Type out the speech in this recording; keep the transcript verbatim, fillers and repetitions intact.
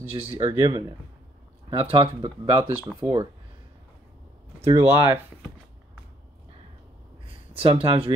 Just are giving it. I've talked about this before. Through life, sometimes we